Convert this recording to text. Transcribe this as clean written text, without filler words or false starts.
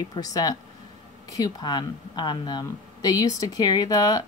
Percent coupon on them. They used to carry the